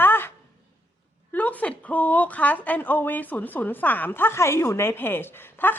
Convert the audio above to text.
ลูกศิษย์ครูคลาส NOV 003 ถ้าใครอยู่ในเพจถ้า